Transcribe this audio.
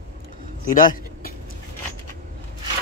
Thì đây.